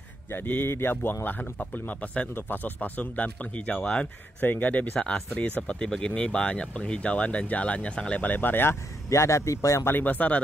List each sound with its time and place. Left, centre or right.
0.3 s speech: left
1.2 s speech: left
4.4 s speech: left
8.2 s speech: left
9.1 s a man's voice: left
9.8 s speech: left